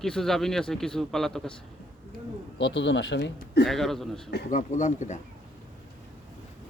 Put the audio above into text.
কিছু জামিনী আছে, কিছু পালাতক আছে। কতজন আসামি? 11 জন আছে। প্রধান কেটা?